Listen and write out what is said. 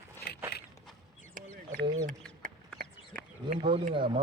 అరే, ఏం బౌలింగ్?